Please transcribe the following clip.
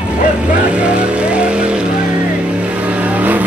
We're back on board the train.